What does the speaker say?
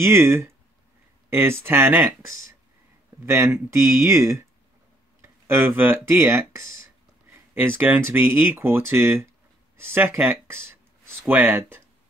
U is tan x, then du over dx is going to be equal to sec x squared.